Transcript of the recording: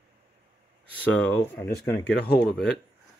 So I'm just going to get a hold of it.